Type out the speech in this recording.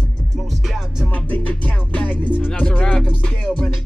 Won't stop till my bank account magnets. And that's a wrap. Like I'm still running.